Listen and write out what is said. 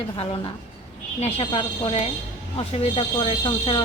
ভালো না, নেশা পার করে, অসুবিধা করে, সংসার।